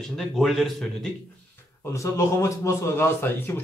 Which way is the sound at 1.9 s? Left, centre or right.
Left.